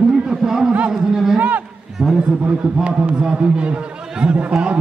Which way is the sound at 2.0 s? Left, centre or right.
Centre.